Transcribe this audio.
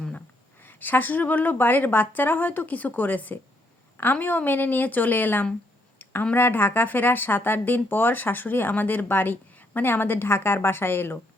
না। শাশুড়ি বলল, বাড়ির বাচ্চারা হয়তো কিছু করেছে। আমিও মেনে নিয়ে চলে এলাম। আমরা ঢাকা ফেরার 7-8 দিন পর শাশুড়ি আমাদের বাড়ি, মানে আমাদের ঢাকার বাসায় এলো।